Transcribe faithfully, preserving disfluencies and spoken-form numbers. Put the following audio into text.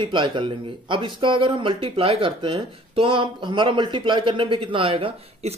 Multiply कर लेंगे। अब इसका अगर हम मल्टीप्लाई करते हैं तो हम हमारा मल्टीप्लाई करने में कितना आएगा, इस।